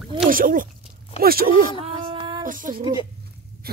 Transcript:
Masya Allah. Masya Allah. Astagfirullah.